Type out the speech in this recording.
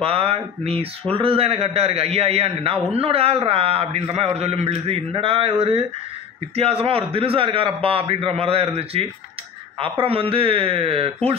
நீ சொல்கிறது தான் எனக்கு கரெக்டாக இருக்குது, ஐயா ஐயான்னு நான் உன்னோட ஆள்றா அப்படின்ற மாதிரி அவர் சொல்லும் பொழுது, என்னடா இவர் வித்தியாசமாக ஒரு தினுசாக இருக்காரப்பா அப்படின்ற மாதிரி தான் இருந்துச்சு. அப்புறம் வந்து கூல்.